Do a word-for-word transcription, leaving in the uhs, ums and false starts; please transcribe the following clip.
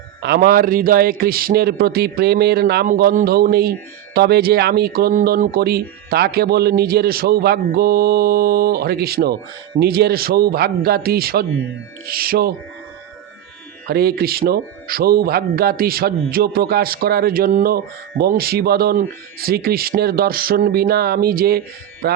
আমার হৃদয়ে কৃষ্ণের প্রতি প্রেমের নামগন্ধও নেই। তবে যে আমি ক্রন্দন করি তা কেবল নিজের সৌভাগ্য, হরে কৃষ্ণ, নিজের সৌভাগ্যাতিশয্য, হরে কৃষ্ণ, সৌভাগ্যাতিশয্য প্রকাশ করার জন্য। বংশীবদন শ্রীকৃষ্ণের দর্শন বিনা আমি যে।